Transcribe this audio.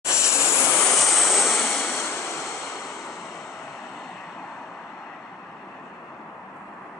(no speech)